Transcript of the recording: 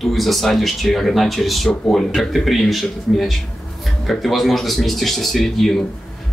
И засадишь диагональ через все поле. Как ты примешь этот мяч? Как ты, возможно, сместишься в середину?